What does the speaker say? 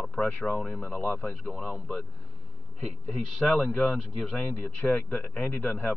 Of pressure on him and a lot of things going on, but he's selling guns and gives Andy a check. Andy doesn't have